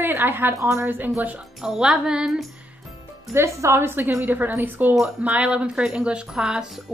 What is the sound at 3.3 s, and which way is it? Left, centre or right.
Speech, right.